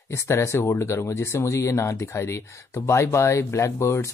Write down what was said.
इस तरह से होल्ड करूंगा जिससे मुझे ये ना दिखाई दे। तो bye bye black birds.